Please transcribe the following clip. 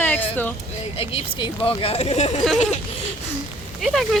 Tekstu. Egipskich bogach. I tak.